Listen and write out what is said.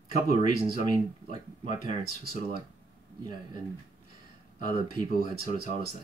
A couple of reasons. I mean, like my parents were sort of like, you know, and other people had sort of told us that,